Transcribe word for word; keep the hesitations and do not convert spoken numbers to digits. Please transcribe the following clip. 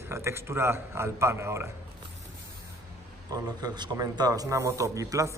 La textura al pan ahora. Por lo que os comentaba, es una moto biplaza.